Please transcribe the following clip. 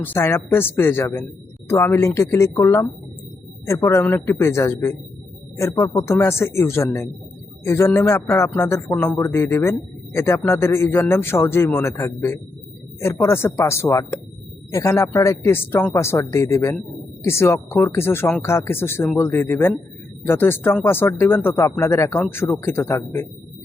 Sign up page পেয়ে যাবেন। তো আমি লিঙ্কে ক্লিক করলাম, এরপর এমন একটি পেজ আসবে। এরপর প্রথমে আছে user name. User নেমে আপনারা আপনাদের ফোন নম্বর দিয়ে দেবেন, এতে আপনাদের ইউজার নেম সহজেই মনে থাকবে। এরপর আছে পাসওয়ার্ড। এখানে আপনারা একটি স্ট্রং পাসওয়ার্ড দিয়ে দিবেন, কিছু অক্ষর, কিছু সংখ্যা, কিছু সিম্বল দিয়ে দিবেন। যত স্ট্রং পাসওয়ার্ড দিবেন তত আপনাদের অ্যাকাউন্ট সুরক্ষিত থাকবে।